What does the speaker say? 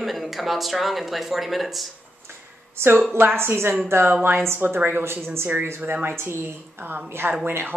And come out strong and play 40 minutes. So last season, the Lions split the regular season series with MIT. You had a win at home.